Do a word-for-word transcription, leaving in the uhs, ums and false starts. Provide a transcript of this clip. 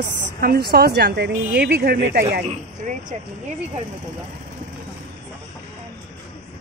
हम सॉस जानते नहीं, ये भी घर में तैयारी, रेड चटनी ये भी घर में तैयार।